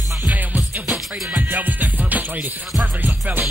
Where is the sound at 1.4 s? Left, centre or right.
Right.